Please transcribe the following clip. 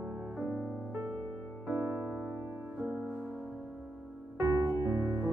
(no speech)